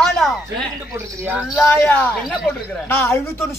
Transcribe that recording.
ரெண்டு போட்டுருக்கிறியா? இல்லையா? என்ன போட்டுருக்கிற? நான் 501.